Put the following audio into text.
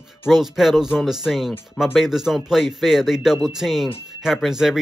Rose petals on the scene. My bathers don't play fair, they double team. Happens every